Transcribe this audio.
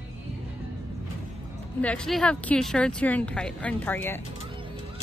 They actually have cute shirts here in Target.